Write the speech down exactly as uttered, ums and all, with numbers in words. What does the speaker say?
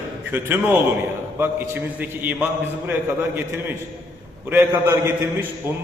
Kötü mü olur ya? Bak içimizdeki iman bizi buraya kadar getirmiş. Buraya kadar getirmiş. Bundan